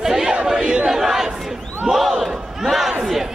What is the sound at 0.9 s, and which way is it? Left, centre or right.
Speech, centre.